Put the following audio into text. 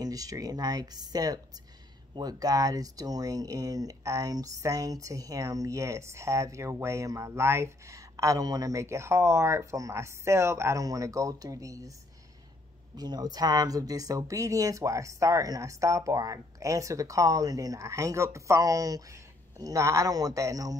Industry, and I accept what God is doing, and I'm saying to him, yes, have your way in my life. I don't want to make it hard for myself. I don't want to go through these, you know, times of disobedience where I start and I stop, or I answer the call and then I hang up the phone. No, I don't want that no more.